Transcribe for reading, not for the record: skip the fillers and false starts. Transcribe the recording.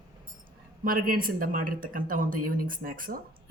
ಮರಗೆಣಸಿಂದ ಮಾಡಿರ್ತಕ್ಕಂಥ ಒಂದು evening snacks.